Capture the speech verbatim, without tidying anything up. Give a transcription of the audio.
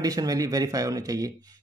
Condition verify होनी चाहिए।